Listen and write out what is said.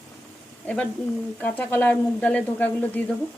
এবার কাঁচা কলা আর মুগ ডালের ধোকাগুলো দিয়ে দেবো।